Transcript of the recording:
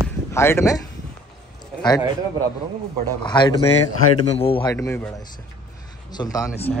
Height में? Height में बराबर होंगे, वो बड़ा है। हाइट में भी बड़ा है इससे, सुल्तान इससे।